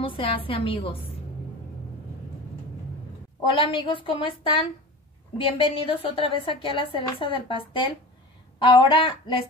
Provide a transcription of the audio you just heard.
Se hace, amigos. Hola amigos, ¿cómo están? Bienvenidos otra vez aquí a La Cereza del Pastel. Ahora les